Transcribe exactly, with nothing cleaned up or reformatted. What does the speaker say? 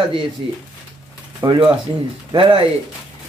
Disse, olhou assim e disse, peraí.